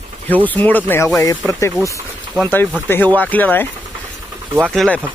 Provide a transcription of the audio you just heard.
हे ऊस मोडत नाही. हो, हे प्रत्येक ऊस कोणताही, फक्त हे वाकलेला आहे, वाकलेला आहे फक्त.